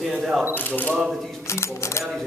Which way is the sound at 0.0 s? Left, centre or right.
Centre.